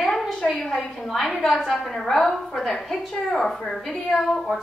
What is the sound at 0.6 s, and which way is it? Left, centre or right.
A woman's voice, centre.